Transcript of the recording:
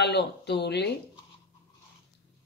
Βάλω τούλι.